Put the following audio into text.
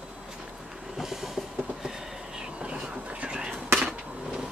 Şunları da şuraya.